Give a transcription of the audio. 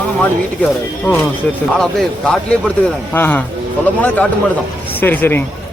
மாடு வீட்டுக்கே வராது. ஓ, சரி சரி. மாடு அப்படியே காட்டிலே படுத்துக்குதாங்க. ஆஹா. சொல்ல போனா காட்டு மாடு தான். சரி சரிங்க.